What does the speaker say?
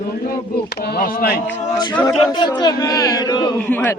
রস নাই।